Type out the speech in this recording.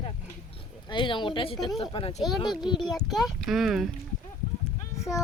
ಅಯ್ಯೋ, ನಂಗೆ ಹೊಟ್ಟೆ ಹಸಿತತ್ತಪ್ಪ ನಾನು. ಏಡಿಗೆ ಹಿಡಿಯೋಕ್ಕೆ. ಹ್ಞೂ. ಸೊ.